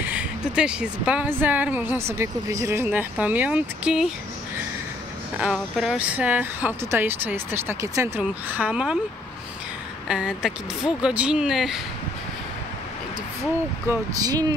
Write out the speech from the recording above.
Tu też jest bazar, można sobie kupić różne pamiątki. O, proszę. O, tutaj jeszcze jest też takie centrum Hamam. Taki dwugodzinny.